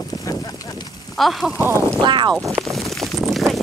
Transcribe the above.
Oh, wow.